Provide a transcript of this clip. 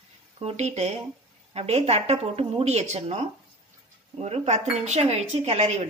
கொட்டிட்டு அப்படியே தட்டை போட்டு மூடி வச்சிடணும். ஒரு 10 நிமிஷம் கழித்து கிளறி விடு.